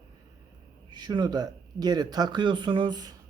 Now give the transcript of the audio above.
Şunu da geri takıyorsunuz.